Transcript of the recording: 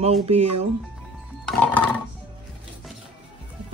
Mobile.